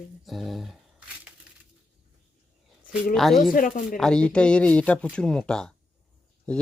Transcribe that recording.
হ্যাঁ। সেগুলো সেরকম। আর এটা প্রচুর মোটা।